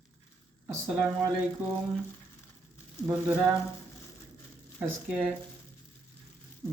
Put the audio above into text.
আসসালামু আলাইকুম বন্ধুরা, আজকে।